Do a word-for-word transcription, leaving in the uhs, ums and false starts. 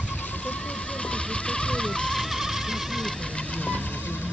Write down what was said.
А такой корпус вот такой вот со снайпером делал.